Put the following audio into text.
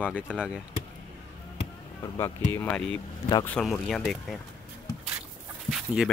आगे चला गया। और बाकी हमारी डक्स और मुर्गियाँ देखते हैं। ये।